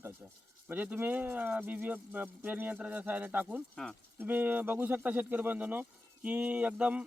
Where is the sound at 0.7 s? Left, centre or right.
Right.